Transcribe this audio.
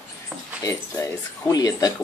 Esta es Julieta.